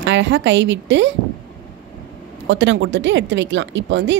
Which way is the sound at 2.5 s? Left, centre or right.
Right.